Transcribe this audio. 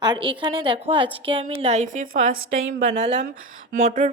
আর এখানে দেখো আজকে আমি লাইফে ফার্স্ট টাইম বানালাম মটর।